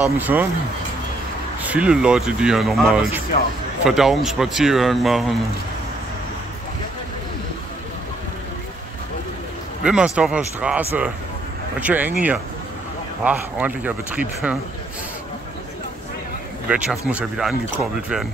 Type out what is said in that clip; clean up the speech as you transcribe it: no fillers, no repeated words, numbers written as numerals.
Abends, ne? Viele Leute, die ja nochmal einen Verdauungsspaziergang machen. Wilmersdorfer Straße. Ganz schön eng hier. Ah, ordentlicher Betrieb. Ja. Die Wirtschaft muss ja wieder angekurbelt werden.